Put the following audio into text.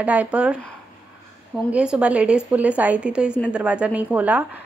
Diaper होंगे। सुबह ladies police आई थी तो इसने दरवाज़ा नहीं खोला।